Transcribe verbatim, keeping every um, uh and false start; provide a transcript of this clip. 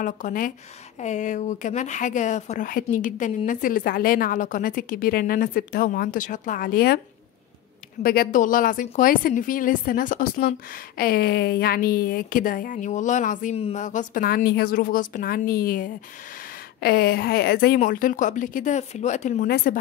على القناة. آه وكمان حاجة فرحتني جدا، الناس اللي زعلانة على قناتي الكبيرة ان أنا سبتها وما عدتش هطلع عليها، بجد والله العظيم كويس ان في لسه ناس أصلا آه يعني كده، يعني والله العظيم غصب عني، هي ظروف غصب عني. آه زي ما قلت لكم قبل كده في الوقت المناسب.